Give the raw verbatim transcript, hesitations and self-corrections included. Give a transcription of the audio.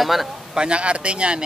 Mana? Banyak artinya nih.